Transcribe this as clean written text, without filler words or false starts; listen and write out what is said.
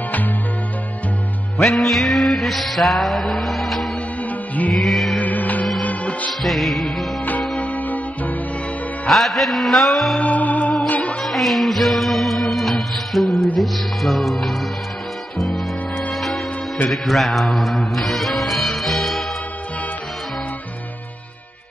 When you decided you would stay, I didn't know angels flew this close to the ground.